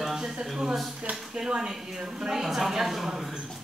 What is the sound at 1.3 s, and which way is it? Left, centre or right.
A man's voice, right.